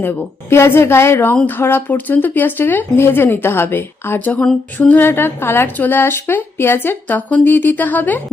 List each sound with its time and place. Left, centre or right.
0.5 s a woman's voice: left